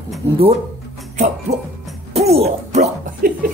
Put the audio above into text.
Ndut, coblok, blok, blok.